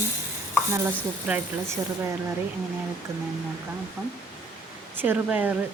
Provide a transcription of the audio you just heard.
നല്ല സൂപ്പറായിട്ടുള്ള ചെറുപയർ കറി എങ്ങനെയാണ് വെക്കുന്നതെന്ന് നോക്കാം. അപ്പം ചെറുപയർ.